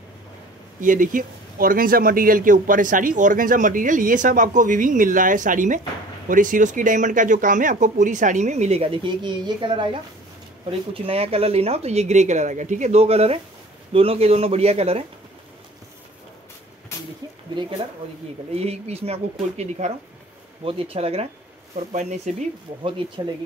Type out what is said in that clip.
ये देखिए organza material के ऊपर है साड़ी, ऑर्गेन्जा मटेरियल, ये सब आपको वीविंग मिल रहा है साड़ी में। और ये सिरोस्की डायमंड का जो काम है आपको पूरी साड़ी में मिलेगा। देखिए कि ये कलर आएगा और ये कुछ नया कलर लेना हो तो ये ग्रे कलर आएगा, ठीक है। दो कलर है, दोनों के दोनों बढ़िया कलर है। ये देखिए ग्रे कलर और ये कलर, यही पीस मैं आपको खोल के दिखा रहा हूँ, बहुत ही अच्छा लग रहा है और पहनने से भी बहुत ही अच्छा लगेगा।